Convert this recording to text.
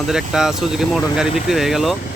আমাদের একটা Suzuki motor গাড়ি বিক্রি হয়ে গেল।